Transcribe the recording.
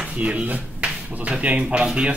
Till, och så sätter jag in parentes.